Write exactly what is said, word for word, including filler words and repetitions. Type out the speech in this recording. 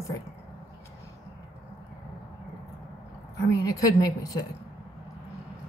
Perfect. I mean, it could make me sick.